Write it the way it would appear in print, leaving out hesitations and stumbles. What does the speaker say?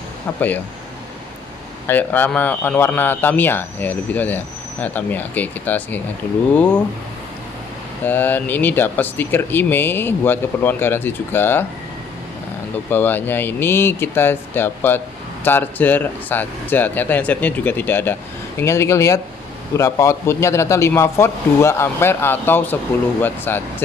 Apa ya? Kayak warna Tamiya ya, lebih tepatnya. Nah, Tamiya. Oke, kita singkirkan dulu. Dan ini dapat stiker IMEI buat keperluan garansi juga. Nah, untuk bawahnya ini kita dapat charger saja. Ternyata handsetnya juga tidak ada. Dengan kita lihat berapa outputnya, ternyata 5 volt 2 ampere atau 10 watt saja.